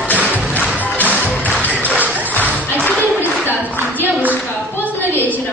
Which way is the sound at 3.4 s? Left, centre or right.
Right.